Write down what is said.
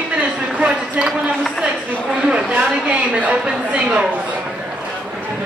Minutes, report to table number 6 before you are down a game in open singles.